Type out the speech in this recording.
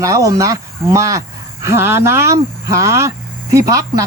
นะครับผมนะ มาหาน้ำหาที่พักนะ